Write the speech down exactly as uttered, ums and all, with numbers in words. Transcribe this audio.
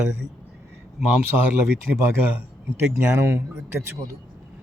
అది మాంసాహారాలు అవి తిని బాగా ఉంటే జ్ఞానం తెచ్చుకోదు.